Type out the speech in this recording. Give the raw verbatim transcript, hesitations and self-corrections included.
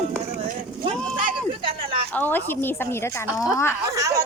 โอ้ยคลิปนี้สำนีแล้วจ้าเนาะ